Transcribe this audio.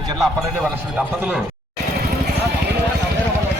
జిల్లా అప్పారెడ్డి వరలక్ష్మి దంపతులు.